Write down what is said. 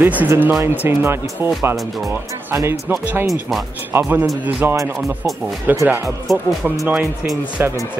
This is a 1994 Ballon d'Or, and it's not changed much other than the design on the football. Look at that, a football from 1970.